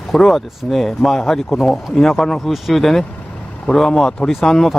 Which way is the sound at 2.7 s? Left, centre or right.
Centre.